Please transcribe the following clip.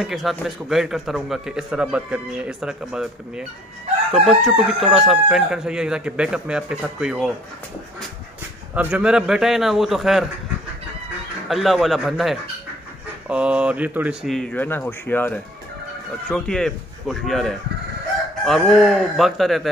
के साथ मैं इसको गाइड करता रहूँगा कि इस तरह बात करनी है, इस तरह का बात करनी है। तो बच्चों को भी थोड़ा सा ट्रेन करना चाहिए ताकि बैकअप में आपके साथ कोई हो। अब जो मेरा बेटा है ना, वो तो खैर अल्लाह वाला बंदा है और ये थोड़ी सी जो है ना होशियार है और छोटी है, होशियार है और वो भागता रहता है।